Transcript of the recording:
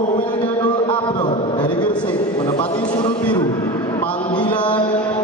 Wildanul Abror dari Gresik menempati sudut biru. Panggilan.